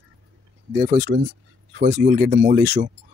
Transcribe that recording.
Therefore students, first you will get the mole ratio.